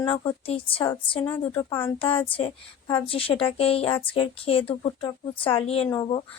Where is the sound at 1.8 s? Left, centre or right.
Left.